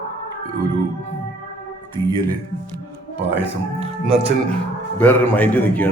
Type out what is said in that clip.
ഒരു തീയല്, പായസം. ഇന്ന് അച്ഛൻ വേറൊരു മൈൻഡിൽ നിൽക്കുകയാണ്.